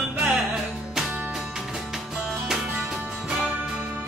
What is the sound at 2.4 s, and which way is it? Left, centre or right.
Music, centre.